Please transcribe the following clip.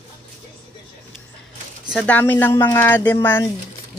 Sa dami ng mga demand.